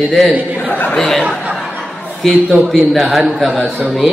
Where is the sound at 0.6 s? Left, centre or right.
Left.